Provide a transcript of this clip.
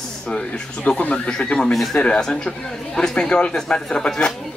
Iš visų dokumentų švietimo ministerijoje esančių, kuris 15 metais yra patvirtintas.